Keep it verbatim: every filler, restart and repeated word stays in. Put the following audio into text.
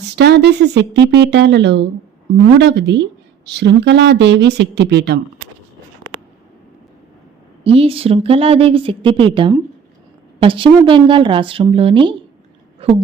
అష్టాదశ శక్తిపీఠాలలో మూడవది శృంఖలాదేవి శక్తిపీఠం. ఈ శృంఖలాదేవి శక్తిపీఠం పశ్చిమ బెంగాల్ రాష్ట్రంలోని.